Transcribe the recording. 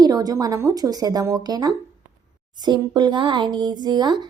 ఈరోజు మనము చూసేద్దాం, ఓకేనా? సింపుల్గా అండ్ ఈజీగా.